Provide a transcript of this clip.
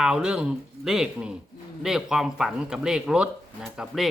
าวเรื่องเลขนี่ เลขความฝันกับเลขรถนะกับเลข